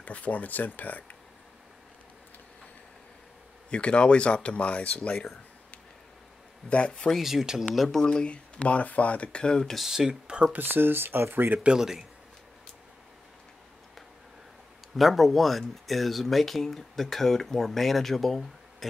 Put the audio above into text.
Performance impact. You can always optimize later. That frees you to liberally modify the code to suit purposes of readability. Number one is making the code more manageable.